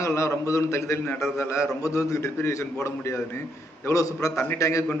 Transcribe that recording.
ரொம்ப தூரம் தள்ளி தள்ளி நடுறதால ரொம்ப தூரத்துக்கு ட்ரிப் இரிகேஷன் போட முடியாதுன்னு எவ்வளோ சூப்பராக தண்ணி டேங்கே கொண்டு.